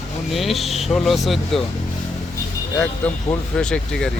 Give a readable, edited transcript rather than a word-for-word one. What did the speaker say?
19 16 14, একদম full fresh একটি গাড়ি।